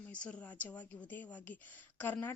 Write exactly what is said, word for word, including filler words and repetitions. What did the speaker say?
Mysuru ರಾಜ್ಯವಾಗಿ ಉದಯವಾಗಿ Karnataka.